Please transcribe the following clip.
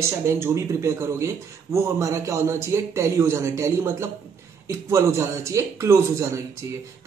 या बैंक जो भी प्रिपेयर करोगे वो हमारा क्या होना चाहिए, टैली हो जाना। टैली मतलब इक्वल हो जाना चाहिए, क्लोज हो जाना चाहिए।